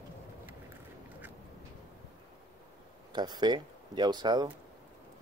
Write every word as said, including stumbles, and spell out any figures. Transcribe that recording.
Café ya usado.